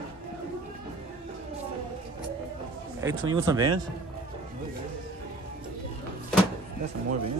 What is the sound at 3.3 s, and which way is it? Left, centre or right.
Speech, centre.